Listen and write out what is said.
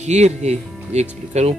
Y explicar un